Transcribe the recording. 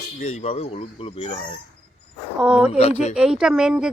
দিয়ে এইভাবে হলুদগুলো বের হয়। ও, এই যে এইটা মেন যে।